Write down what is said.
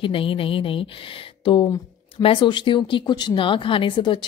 कि नहीं नहीं नहीं। तो मैं सोचती हूँ कि कुछ ना खाने से तो अच्छा।